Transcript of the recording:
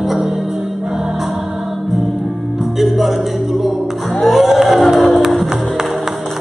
Anybody need the Lord? Oh, yeah.